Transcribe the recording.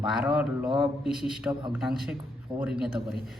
12 লব বিশিষ্ট ভগ্নাংশে পরিণত করে।